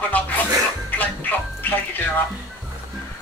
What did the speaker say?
When I plate your dinner up.